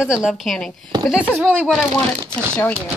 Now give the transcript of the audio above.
I love canning. But this is really what I wanted to show you.